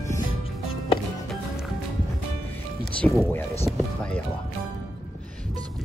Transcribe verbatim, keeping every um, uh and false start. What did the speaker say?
いち号やで、さんかいやわ。